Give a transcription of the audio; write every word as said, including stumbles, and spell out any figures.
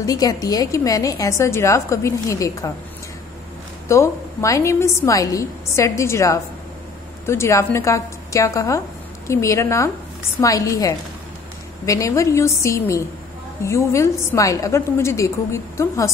जल्दी कहती है कि मैंने ऐसा जिराफ कभी नहीं देखा। तो my name is Smiley said the giraffe. तो जिराफ ने कहा, क्या कहा कि मेरा नाम स्माइली है। Whenever you see me you will smile. अगर तुम मुझे देखोगी तो तुम हंस।